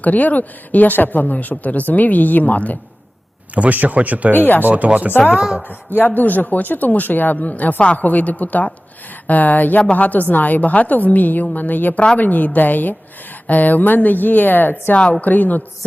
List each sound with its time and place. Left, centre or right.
0.0 s speech: left
3.5 s speech: right
4.4 s speech: left
4.7 s speech: right
5.6 s speech: left
6.1 s speech: left